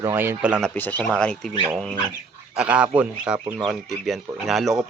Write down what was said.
Pero ngayon pa lang napisa siya mga kaniktibi noong kahapon mga kaniktibi yan po. Hinalo ko.